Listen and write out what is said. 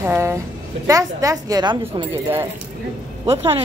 Okay. That's good. I'm just going to get that. What kind of